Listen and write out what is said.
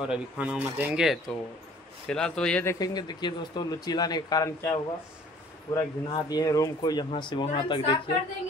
और अभी खाना वाना देंगे। तो फिलहाल तो ये देखेंगे। देखिए दोस्तों लुच्ची लाने के कारण क्या हुआ, पूरा घिना दिए रूम को यहाँ से वहाँ तक। देखिए।